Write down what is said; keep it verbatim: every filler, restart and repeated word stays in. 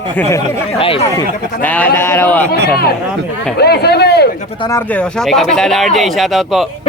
Ay, nakakatawa po. Kapitan R J, oh, shout Kay Kapitan R J, shoutout po.